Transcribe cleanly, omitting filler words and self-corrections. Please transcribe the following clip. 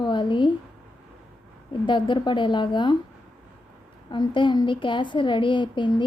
దగ్గర పడేలాగా. అంతే అండి, కేసరి రెడీ అయిపోయింది.